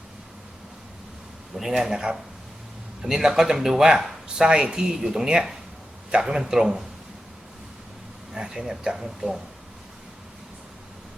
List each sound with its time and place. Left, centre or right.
1.6 s speech: centre
3.0 s speech: centre
8.3 s speech: centre